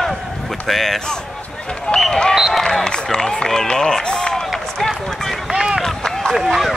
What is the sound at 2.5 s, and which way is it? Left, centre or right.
Speech, centre.